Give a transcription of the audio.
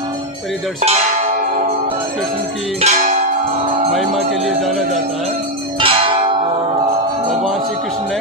परिदृश्य कृष्ण की महिमा के लिए जाना जाता है। तो भगवान श्री कृष्ण ने।